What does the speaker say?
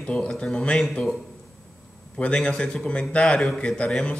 Hasta el momento pueden hacer su comentario que estaremos.